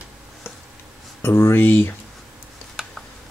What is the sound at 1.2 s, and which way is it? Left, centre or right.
Speech, left.